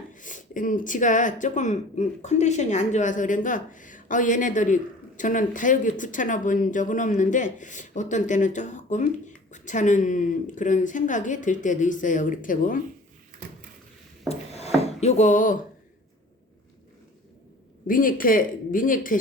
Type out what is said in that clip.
지가 조금 컨디션이 안 좋아서 그런가, 얘네들이 저는 다육이 귀찮아 본 적은 없는데 어떤 때는 조금 귀찮은 그런 생각이 들 때도 있어요. 그렇게 보면 요거 미니캣.